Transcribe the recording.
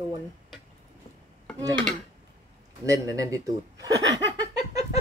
โดน แน่นแน่นที่ตูด